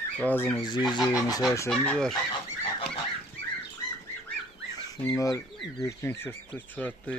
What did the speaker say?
Gazımız, civcivimiz, her şeyimiz var. Şunlar Gürk'ün çıkarttığı.